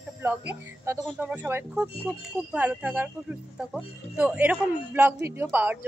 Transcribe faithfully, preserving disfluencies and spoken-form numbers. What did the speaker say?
ব্লগে। ততক্ষণ তোমরা সবাই খুব খুব খুব ভালো থাকো আর খুব সুস্থ থাকো। তো এরকম ব্লগ ভিডিও পাওয়ার জন্য।